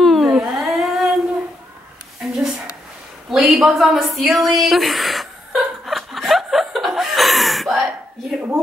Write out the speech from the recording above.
Then I'm just ladybugs on the ceiling. But you know,